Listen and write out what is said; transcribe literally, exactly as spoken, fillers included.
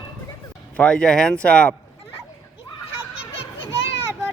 Faiza, hands up.